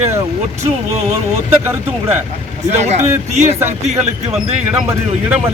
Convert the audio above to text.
ஒத்த கருத்தும் கூட. இதை விட்டு தீய சக்திகளுக்கு வந்து இடம்.